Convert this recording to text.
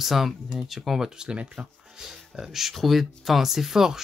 Ça, on va tous les mettre là. Je trouvais, enfin, c'est fort.